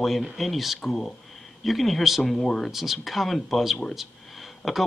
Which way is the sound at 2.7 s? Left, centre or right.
Centre.